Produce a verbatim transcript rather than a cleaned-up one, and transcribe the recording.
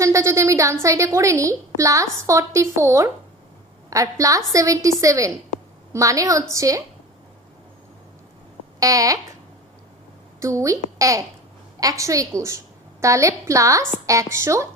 যদি আমি ডান সাইডে করে নিই, plus forty four আর plus seventy seven মানে হচ্ছে এক দুই এক, একশো একুশ, তাহলে প্লাস একশো।